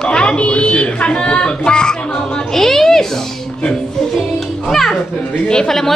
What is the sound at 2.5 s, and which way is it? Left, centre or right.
Speech, centre.